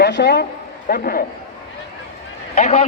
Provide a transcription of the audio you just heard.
বসো, ওঠো। এখন।